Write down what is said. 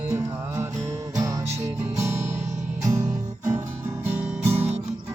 ভালোবাসেনি।